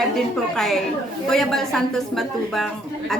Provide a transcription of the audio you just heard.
Din po kay Kuya Val Santos Matubang at